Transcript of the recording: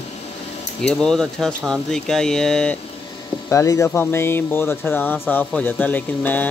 ये बहुत अच्छा आसान तरीका है। ये पहली दफ़ा में ही बहुत अच्छा दाना साफ़ हो जाता है, लेकिन मैं।